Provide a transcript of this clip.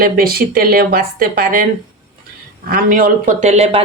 বেশি তেলে ভাজতে পারেন, আমি অল্প তেলে।